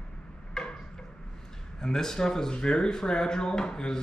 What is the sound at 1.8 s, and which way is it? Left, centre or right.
Speech, centre.